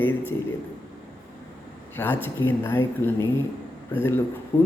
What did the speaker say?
ఏది చేయలేదు. రాజకీయ నాయకులని ప్రజలు.